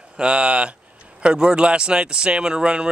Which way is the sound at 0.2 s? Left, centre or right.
Right.